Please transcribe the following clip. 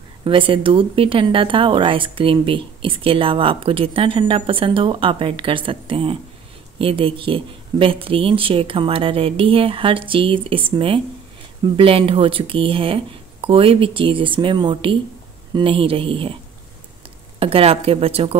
वैसे दूध भी ठंडा था और आइसक्रीम भी। इसके अलावा आपको जितना ठंडा पसंद हो आप ऐड कर सकते हैं। ये देखिए, बेहतरीन शेक हमारा रेडी है। हर चीज़ इसमें ब्लेंड हो चुकी है, कोई भी चीज़ इसमें मोटी नहीं रही है। अगर आपके बच्चों को